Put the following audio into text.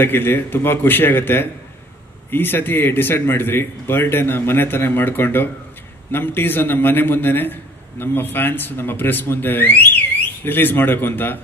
ಇಲ್ಲಿ ತುಂಬ ಖುಷಿಯಾಗುತ್ತೆ. ಈ ಸತಿ ಡಿಸೈಡ್ ಮಾಡಿದ್ರಿ ಬರ್ಡೇನ ಮನೆ ತಾನೇ ಮಾಡಿಕೊಂಡು ನಮ್ಮ ಟೀಸನ್ನು ಮನೆ ಮುಂದೆನೆ ನಮ್ಮ ಫ್ಯಾನ್ಸ್ ನಮ್ಮ ಪ್ರೆಸ್ ಮುಂದೆ ರಿಲೀಸ್ ಮಾಡೋಕು ಅಂತ.